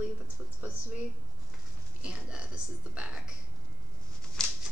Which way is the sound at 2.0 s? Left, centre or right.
Right.